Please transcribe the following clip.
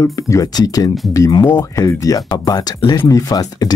Your chicken be more healthier. But let me first